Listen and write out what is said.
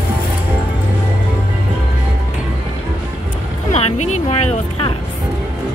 Come on, we need more of those cups.